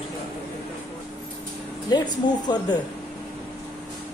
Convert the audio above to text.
Let's move further.